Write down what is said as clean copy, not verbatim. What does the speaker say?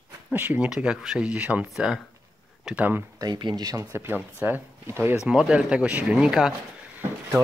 No silniczek jak w 60, czy tam tej 55. I to jest model tego silnika. To